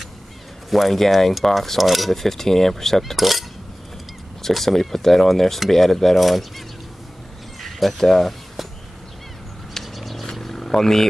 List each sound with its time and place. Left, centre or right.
0.7 s speech: centre
7.6 s crow: centre
9.9 s a sound: centre